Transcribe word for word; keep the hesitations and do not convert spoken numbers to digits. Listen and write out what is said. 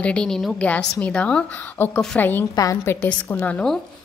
Already నేను gas మీద ఒక ఫ్రైయింగ్ ప్యాన్ పెట్టేసుకున్నాను.